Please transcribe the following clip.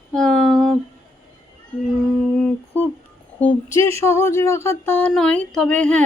খুব খুব যে সহজ রাখা তা নয়, তবে হ্যাঁ।